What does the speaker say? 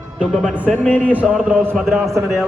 Thumpamon saint Mary's orthodox ഭദ്രാസന.